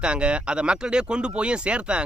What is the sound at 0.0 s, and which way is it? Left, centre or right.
Speech, right.